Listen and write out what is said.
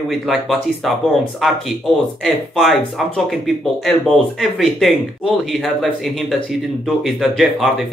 With like Batista bombs, RKO's, F5s, I'm talking people elbows, everything. All he had left in him that he didn't do is the Jeff Hardy.